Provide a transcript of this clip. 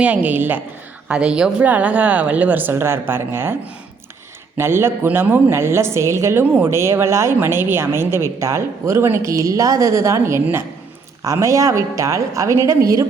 அங்கே இல்லை. அதை எவ்வளோ அழகாக வள்ளுவர் சொல்கிறார் பாருங்க. நல்ல குணமும் நல்ல செயல்களும் உடையவளாய் மனைவி அமைந்து விட்டால் ஒருவனுக்கு இல்லாதது தான் என்ன? அமையாவிட்டால் அவனிடம்.